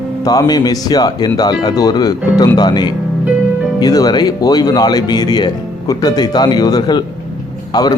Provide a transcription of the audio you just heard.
தாமே மெஸ்ஸியா என்றால் அது ஒரு குற்றம்தானே. இதுவரை ஓய்வு நாளை மீறிய குற்றத்தை தான் யூதர்கள் அவர்